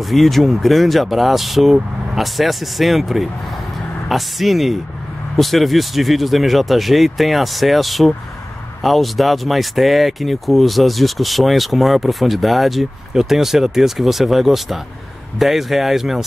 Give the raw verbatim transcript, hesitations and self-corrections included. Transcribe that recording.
Vídeo, um grande abraço, acesse sempre, assine o serviço de vídeos da M J G e tenha acesso aos dados mais técnicos, às discussões com maior profundidade. Eu tenho certeza que você vai gostar. dez reais mensais.